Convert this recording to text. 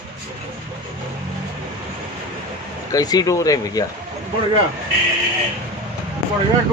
कैसी डोर है भैया? बढ़िया बढ़िया।